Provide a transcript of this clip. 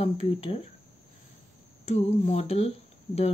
Computer to model the